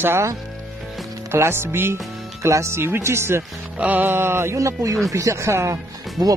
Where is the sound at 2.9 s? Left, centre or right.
Right.